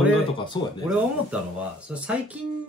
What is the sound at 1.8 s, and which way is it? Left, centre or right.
Speech, centre.